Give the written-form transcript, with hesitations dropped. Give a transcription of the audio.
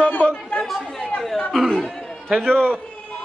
한번. 태주.